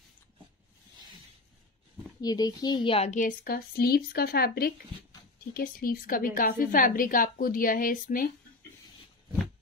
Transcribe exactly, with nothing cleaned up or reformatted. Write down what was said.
ये देखिए, ये आ गया इसका स्लीव्स का फैब्रिक, ठीक है। स्लीव्स का भी काफी फैब्रिक आपको दिया है इसमें।